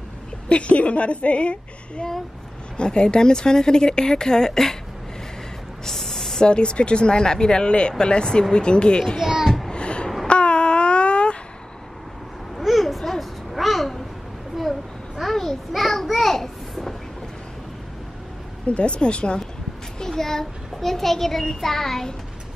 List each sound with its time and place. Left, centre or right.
0.5 s a woman's voice: left; by 4.7 s centre
5.9 s a sound: centre
6.4 s speech: left
9.2 s a child's voice: centre
9.7 s a sound: left
12.5 s babbling: centre
15.2 s a sound: centre
18.7 s speech: left
20.0 s a child's voice: centre